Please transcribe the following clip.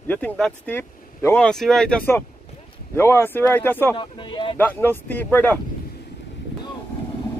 You think that's steep? You want to see right here, sir? You want to see right here, sir? That no steep, brother.